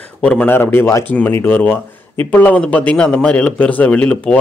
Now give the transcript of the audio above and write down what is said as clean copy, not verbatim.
ஒரு மணி நேரம் அப்படியே வாக்கிங் பண்ணிட்டு வருவோம். இப்போல்லாம் வந்து பார்த்திங்கன்னா அந்த மாதிரி எல்லாம் பெருசாக வெளியில்.